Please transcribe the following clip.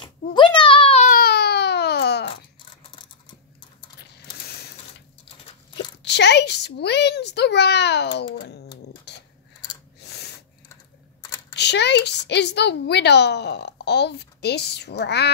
Winner! Chase wins the round. Chase is the winner of this round.